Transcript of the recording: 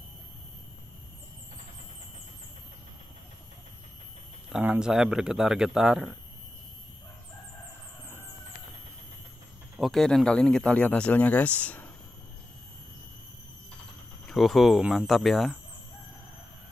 Tangan saya bergetar-getar. Oke, dan kali ini kita lihat hasilnya guys. Hoho, mantap ya.